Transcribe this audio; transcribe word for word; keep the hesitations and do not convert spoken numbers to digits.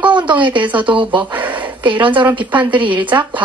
선거운동에 대해서도 뭐 이런저런 비판들이 일자.